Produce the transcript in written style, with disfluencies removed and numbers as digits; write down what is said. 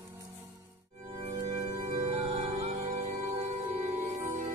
(no speech)